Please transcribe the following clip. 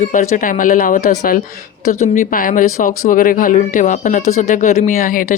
दुपारच्या टायमाला लावत असाल तर तुम्ही पायामध्ये सॉक्स वगैरे घालून ठेवा. पण आता सध्या गरमी आहे.